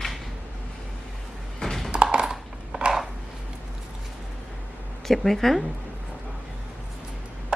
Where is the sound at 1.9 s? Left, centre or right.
Centre.